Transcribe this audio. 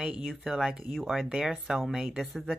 You feel like you are their soulmate. This is the